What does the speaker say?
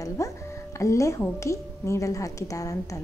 ಅಲ್ವಾ, ಅಲ್ಲೇ ಹೋಗಿ ನೀಡಲ್ ಹಾಕಿ ದಾರನ.